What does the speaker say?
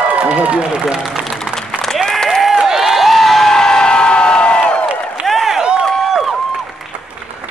I hope you have a blast tonight.